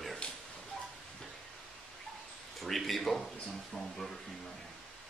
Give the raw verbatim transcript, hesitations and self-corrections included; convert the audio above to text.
Here. Three people? Is on the phone Burger King right now.